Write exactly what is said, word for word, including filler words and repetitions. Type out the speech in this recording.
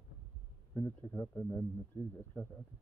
Findet sich knapp bei meinem Mercedes S-Klasse Auto.